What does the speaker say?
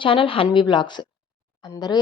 Channel Hanvi vlogs. అందరూ.